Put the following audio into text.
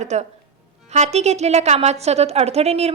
हाती घेतलेल्या कामात सतत अडथळे निर्माण.